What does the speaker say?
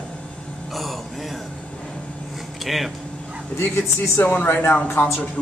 Oh, man. Camp. If you could see someone right now in concert, who